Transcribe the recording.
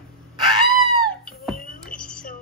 The blue is so